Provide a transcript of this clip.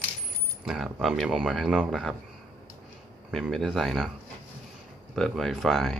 นะครับเอาเมมออกมาข้างนอกนะครับ เมมไม่ได้ใส่เนาะ เปิด Wi-Fi.